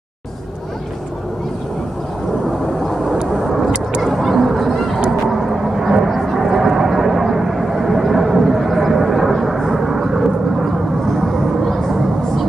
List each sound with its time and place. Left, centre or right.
3.4 s vehicle: centre
4.0 s a sound: centre
5.2 s vehicle: centre